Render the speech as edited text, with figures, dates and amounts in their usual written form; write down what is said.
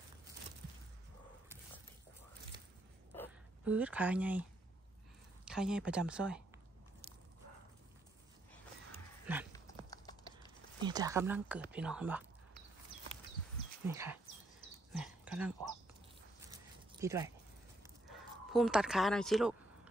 ปื๊ด ขาใหญ่ ขาใหญ่ประจำซอย นั่น นี่จ้ะ กำลังเกิดพี่น้อง เห็นบ่ นี่ค่ะ นี่กำลังออก ปิดไว้ ภูมิตัดขาหน่อยสิลูก